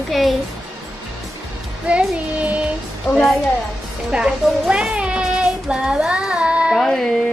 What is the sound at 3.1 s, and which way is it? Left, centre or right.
Speech, centre.